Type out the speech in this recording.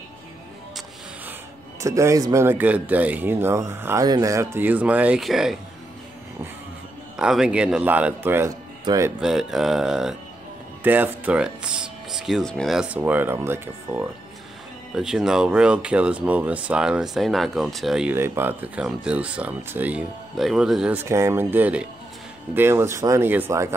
Today's been a good day, you know. I didn't have to use my AK. I've been getting a lot of death threats. Excuse me, that's the word I'm looking for. But you know, real killers move in silence. They not gonna tell you they about to come do something to you. They would have just came and did it. And then what's funny is like